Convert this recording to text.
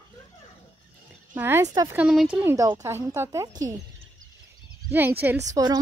Mas tá ficando muito lindo, ó. O carrinho tá até aqui. Gente, eles foram